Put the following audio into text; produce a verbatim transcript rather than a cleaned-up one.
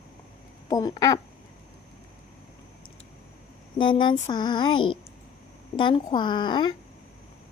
ปุ่ม up เลื่อนด้านซ้าย ด้านขวา